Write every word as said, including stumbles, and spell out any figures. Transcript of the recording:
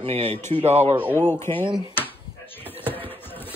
Me a two dollar oil can.